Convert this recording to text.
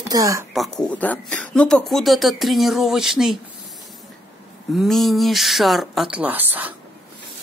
Это покуда. Ну, покуда это тренировочный мини-шар атласа.